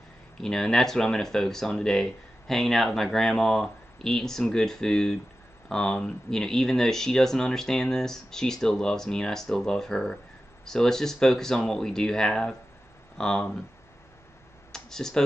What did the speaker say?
You know, and that's what I'm going to focus on today. Hanging out with my grandma, eating some good food. You know, even though she doesn't understand this, she still loves me and I still love her. So let's just focus on what we do have. Let's just focus.